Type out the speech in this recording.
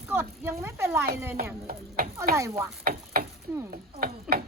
กดยังไม่เป็นไรเลยเนี่ย อะไรวะ